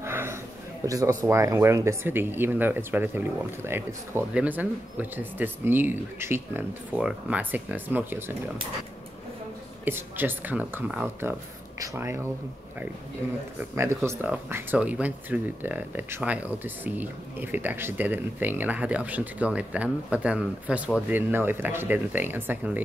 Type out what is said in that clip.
Which is also why I'm wearing this hoodie, even though it's relatively warm today. It's called Vimizim, which is this new treatment for my sickness, Morquio syndrome. It's just kind of come out of trial, medical stuff. So he went through the trial to see if it actually did anything, and I had the option to go on it then, but then first of all, I didn't know if it actually did anything, and secondly,